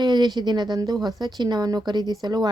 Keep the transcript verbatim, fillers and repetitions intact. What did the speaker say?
ತ್ರಯೋದಶಿ ದಿನದಂದು ಹೊಸ ಚಿನ್ನವನ್ನು ಖರೀದಿಸಲು.